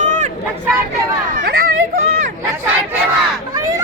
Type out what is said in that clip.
लक्षात ठेवा. लढाई कोण? लक्षात ठेवा.